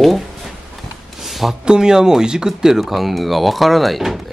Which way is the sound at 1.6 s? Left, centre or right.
Centre.